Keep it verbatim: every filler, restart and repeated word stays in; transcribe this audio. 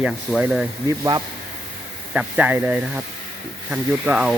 อย่างสวยเลยวิบวับ จับใจเลยนะครับ ทางยุทธก็เอา